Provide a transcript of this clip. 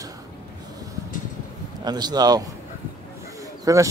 And it's now finished.